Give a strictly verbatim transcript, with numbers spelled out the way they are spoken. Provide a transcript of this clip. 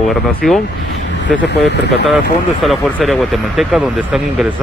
Gobernación. Usted se puede percatar al fondo, está la Fuerza Aérea Guatemalteca, donde están ingresando.